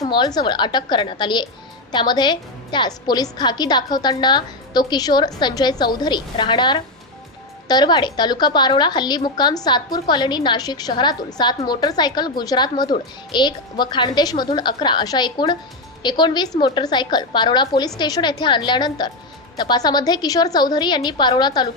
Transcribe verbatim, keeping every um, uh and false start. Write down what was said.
मॉलजवळ अटक करण्यात आली आहे. त्यामध्ये त्यास पोलीस खाकी दाखवताना तो किशोर संजय चौधरी, राहणार तरवाडे, तालुका पारोळा, हल्ली मुक्काम सातपूर कॉलनी, नाशिक शहरातून सात मोटरसायकल, गुजरातमधून एक व खानदेशमधून अकरा अशा एकूण एकोणवीस motorcycle Parola police station येथे आणल्यानंतर तपासामध्ये किशोर चौधरी यांनी पारोळा तालुक्या.